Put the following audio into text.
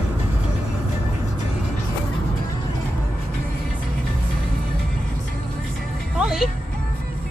Holly.